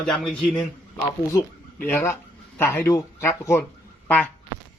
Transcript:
ยำกันอีกทีนึงรอปูสุกเดี๋ยวก็ถ่ายให้ดูครับทุกคนไป